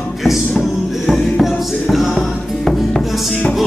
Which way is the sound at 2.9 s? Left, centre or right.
Centre.